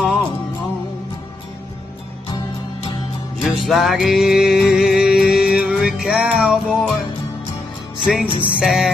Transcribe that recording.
Just like every cowboy sings a sad.